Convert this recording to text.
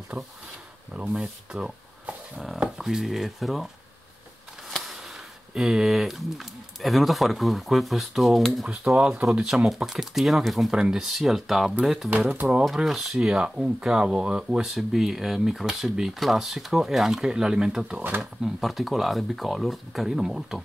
Me lo metto qui dietro e è venuto fuori questo altro, diciamo, pacchettino che comprende sia il tablet vero e proprio, sia un cavo USB, micro USB classico e anche l'alimentatore, un particolare bicolor, carino molto.